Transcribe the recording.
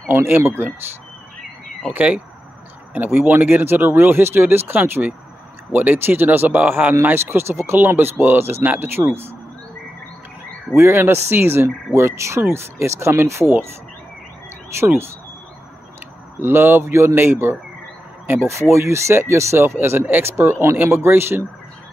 On immigrants. Okay? And if we want to get into the real history of this country, what they're teaching us about how nice Christopher Columbus was is not the truth. We're in a season where truth is coming forth. Truth. Love your neighbor. And before you set yourself as an expert on immigration,